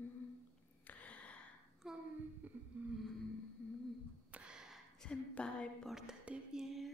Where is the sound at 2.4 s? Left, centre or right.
Right.